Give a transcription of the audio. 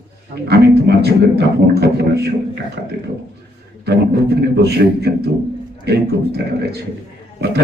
আমি তোমার ছেলের দাফন কাফনের সব টাকা দেব। তখন ওইখানে বসে কিন্তু এই কবিতাটা লেখে। অর্থাৎ।